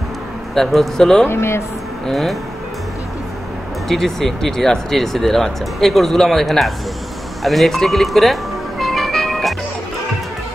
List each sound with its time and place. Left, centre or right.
0.6 s a man's voice: centre
1.2 s speech: left
2.0 s speech: centre
3.9 s speech: centre
7.4 s music: centre